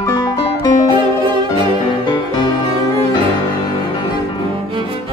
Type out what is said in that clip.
(no speech)